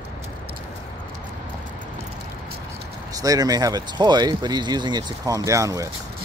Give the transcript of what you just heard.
Slater may have a toy, but he's using it to calm down with.